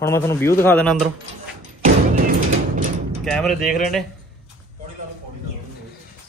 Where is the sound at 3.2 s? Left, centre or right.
Centre.